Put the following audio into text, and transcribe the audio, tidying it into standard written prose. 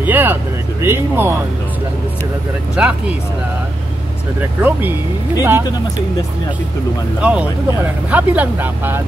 Ariel, Direk Raymond, sila Direk Jackie, sila Direk Roby. Eh, dito naman sa industry natin, tulungan lang naman yan. Oo, tulungan lang naman. Happy lang dapat.